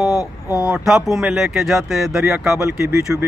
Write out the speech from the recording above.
टापू में लेके जाते हैं दरिया काबुल के बीचों बीच।